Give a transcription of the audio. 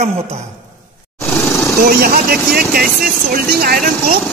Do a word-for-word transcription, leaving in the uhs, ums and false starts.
होता है। तो यहाँ देखिए कैसे सोल्डरिंग आयरन को।